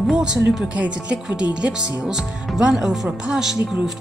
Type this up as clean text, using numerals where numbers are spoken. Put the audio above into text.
Water-lubricated Liquidine lip seals run over a partially grooved